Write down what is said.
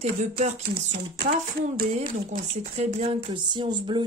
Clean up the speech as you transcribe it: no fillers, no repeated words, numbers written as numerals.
Et de peurs qui ne sont pas fondées. Donc on sait très bien que si on se blotte